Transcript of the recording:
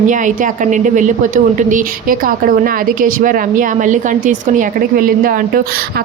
అయితే అక్కడి నుండి వెళ్ళిపోతూ ఉంటుంది. ఇక అక్కడ ఉన్న ఆదికేశవ రమ్య మల్లికాని తీసుకుని ఎక్కడికి వెళ్ళిందో అంటూ.